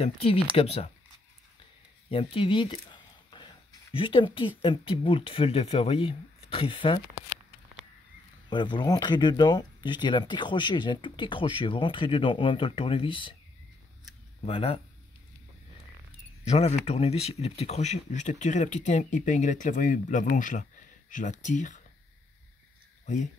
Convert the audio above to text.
Un petit vide comme ça. Il y a un petit vide. Juste un petit bout de fil de fer, vous voyez, très fin. Voilà, vous le rentrez dedans. Juste, il y a un petit crochet, c'est un tout petit crochet. Vous rentrez dedans en même temps le tournevis. Voilà. J'enlève le tournevis, les petits crochets. Juste à tirer la petite épinglette, là, vous voyez, la blanche là. Je la tire. Vous voyez.